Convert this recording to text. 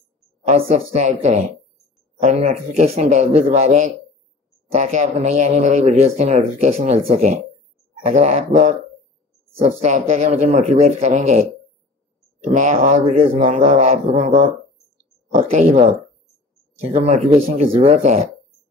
और सब्सक्राइब करें और नोटिफिकेशन बेल भी दबा दें ताकि आपको नई आने वाली वीडियोस की नोटिफिकेशन मिल सके। अगर आप लोग सब्सक्राइब करके मुझे मोटिवेट करेंगे तो मैं और वीडियोस बनाऊंगा और आप लोगों को और कई लोग जिनको मोटिवेशन की ज़रूरत है।